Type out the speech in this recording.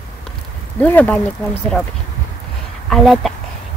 Dużo baniek wam zrobię. Ale tak.